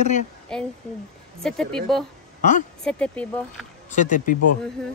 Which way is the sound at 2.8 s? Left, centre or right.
Centre.